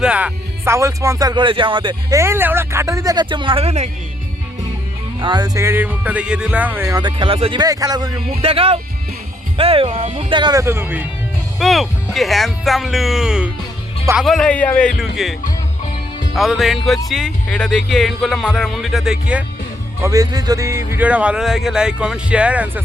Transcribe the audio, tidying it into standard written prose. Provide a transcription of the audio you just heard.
সাবল sponsor করেছে আমাদের। এই ওরা কাটারি দেখাচ্ছে, মারবে নাকি? আমাদের সেক্রেটারির মুখটা দেখিয়ে দিলাম। এই আমাদের খেলা সচিব, এই খেলা সচিব মুখ দেখাও, এই মুখ দেখাবে তো তুমি। উফ, কি হ্যান্ডসাম লুক, পাগল হয়ে যাবে এই লুকে। আপাতত এন্ড করছি, এটা দেখিয়ে এন্ড করলাম, মাদার মন্দিরটা দেখিয়ে। অবভিয়াসলি যদি ভিডিওটা ভালো লাগে, like, comment, share and.